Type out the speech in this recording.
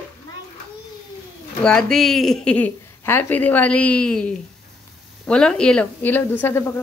वादी, हैप्पी दिवाली बोलो। ये लो, ये लो, दूसरा तो पकड़ो।